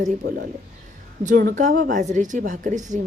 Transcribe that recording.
घरी बोलावले. झुणका व बाजरीची भाकरी.